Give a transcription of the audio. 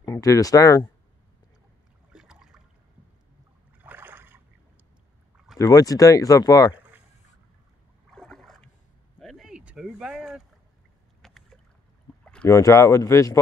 To the stern. So what you think so far? That ain't too bad. You want to try it with the fishing pole?